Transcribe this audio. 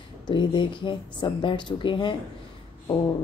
तो ये देखिए सब बैठ चुके हैं और।